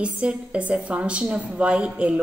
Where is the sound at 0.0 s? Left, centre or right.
Centre.